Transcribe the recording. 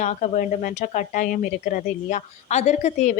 ஆக வேண்டும் என்ற கட்டாயம் இருக்கிறது இல்லையா? அதற்கு தேவை.